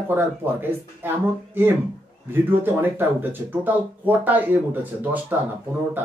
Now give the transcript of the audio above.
করার পর গাইস এমন এম ভিডিওতে অনেকটা উঠেছে, টোটাল কটা এম উঠেছে, 10টা না 15টা।